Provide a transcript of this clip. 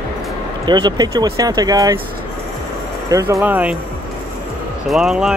There's a picture with Santa, guys. There's the line. It's a long line.